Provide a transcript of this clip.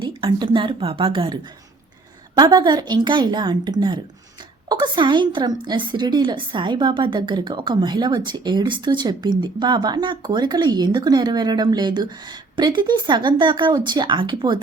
అంటున్నారు బాబాగారు. బాబాగారు ఇంకా ఇలా అంటున్నారు. ఒక సాయంత్రం షిరిడీలో సాయిబాబా దగ్గరకు ఒక మహిళ వచ్చి ఏడుస్తూ చెప్పింది, బాబా, నా కోరికలు ఎందుకు నెరవేరడం లేదు? ప్రతిదీ సగం దాకా వచ్చి ఆగిపోతుంది.